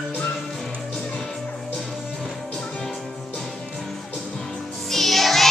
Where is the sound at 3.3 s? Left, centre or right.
Centre.